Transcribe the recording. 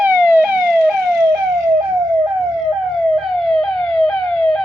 (no speech)